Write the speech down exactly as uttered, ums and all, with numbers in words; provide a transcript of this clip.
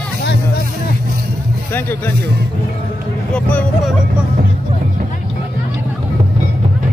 Thank you, thank you.